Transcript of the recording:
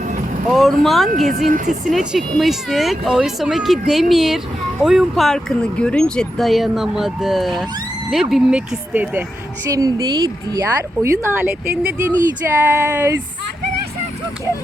Orman gezintisine çıkmıştık. Oysa ki Demir oyun parkını görünce dayanamadı ve binmek istedi. Şimdi diğer oyun aletlerini de deneyeceğiz. Arkadaşlar çok.